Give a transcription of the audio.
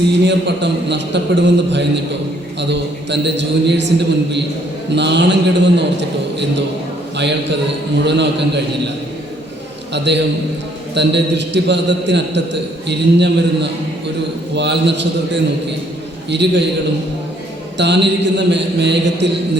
Senior പട്ടം നഷ്ടപ്പെടുമെന്ന് ഭയന്നിട്ടോ അതോ തന്റെ ജൂനിയേഴ്സിന്റെ മുൻപിൽ നാണം കെടുമെന്ന് ഓർത്തിട്ടോ എന്തോ അയാൾക്കത് മുഴുവനാക്കാൻ കഴിഞ്ഞില്ല. അദ്ദേഹം തന്റെ ദൃഷ്ടിപഥത്തിനറ്റത്ത് ഇരിഞ്ഞമരുന്ന ഒരു വാൽനക്ഷത്രത്തെ നോക്കി ഇരു കൈകളും താനിരിക്കുന്ന മേഘത്തിൽ.